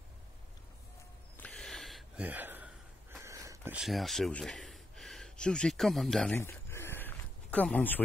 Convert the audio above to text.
There. Let's see how Susie. Susie, come on, darling. Come on, sweetie.